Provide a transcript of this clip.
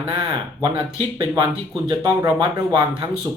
หน้า วันอาทิตย์เป็นวันที่คุณจะต้องระมัดระวังทั้งสุ